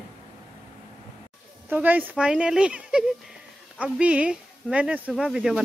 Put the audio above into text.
तो guys, finally अभी मैंने सुबह वीडियो बना।